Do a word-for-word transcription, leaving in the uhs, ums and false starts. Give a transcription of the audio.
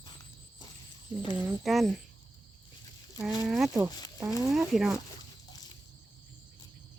มาเบิ่งนำกัน ป้าโถป้าพี่น้อง